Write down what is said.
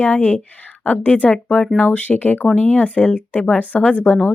आहे. अगदी झटपट नवशिके कोणीही असेल ते सहज बनवू.